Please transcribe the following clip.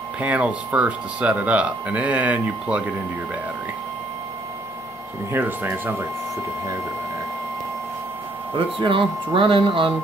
panels first to set it up, and then you plug it into your battery. So you can hear this thing, it sounds like a freaking hairdryer in there. But it's, you know, it's running on